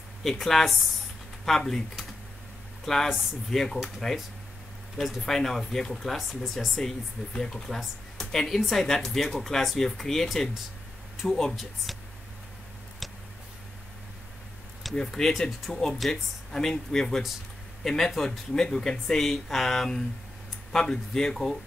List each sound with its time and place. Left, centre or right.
0.2 s speech: centre
7.3 s speech: centre
8.2 s a sound: centre
8.5 s speech: centre
11.5 s speech: centre
13.0 s a sound: centre
15.0 s speech: centre